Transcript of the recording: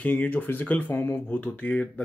देखेंगे जो physical form of भूत होती है।